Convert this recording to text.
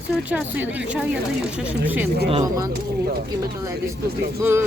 Цього часу і чай я даю ще шипшинку вдома у такій металевій ступі.